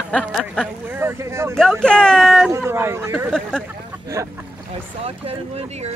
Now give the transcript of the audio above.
Go, Ken! I saw Ken and Wendy.